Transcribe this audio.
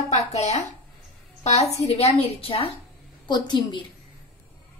पाकळ्या, 5 हिरव्या मिरच्या, कोथिंबीर.